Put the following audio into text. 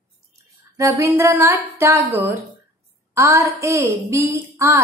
Rabindranath Tagore, Rabindranath.